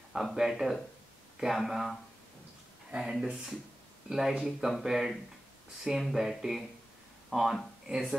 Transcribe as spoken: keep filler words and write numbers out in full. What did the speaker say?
A better camera and slightly compared same battery on Asus.